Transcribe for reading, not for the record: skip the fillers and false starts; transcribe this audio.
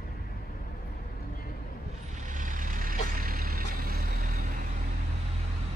(no speech)